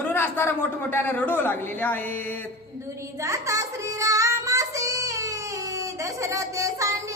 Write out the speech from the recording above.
म्हणून असताना मोठमोठ्याने रडू लागलेले आहेत. दुरी जाता श्रीरामासी दशरथे.